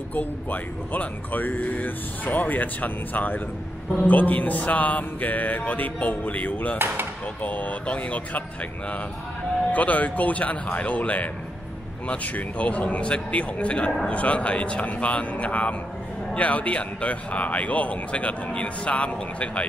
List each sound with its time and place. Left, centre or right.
0.1 s speech: left
9.7 s a man's voice: left